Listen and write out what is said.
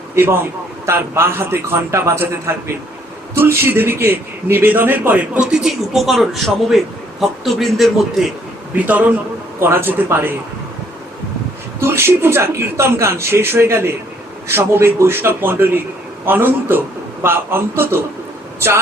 এবং তার বাঁ হাতে ঘন্টা বাজাতে থাকবেন। তুলসী দেবীকে নিবেদনের পরে প্রতিটি উপকরণ সমবেত ভক্তবৃন্দের মধ্যে বিতরণ করা যেতে পারে। তুলসী পূজা কীর্তন গান শেষ হয়ে গেলে সমবেত বৈষ্ণব মণ্ডলী অনন্ত বা অন্তত 4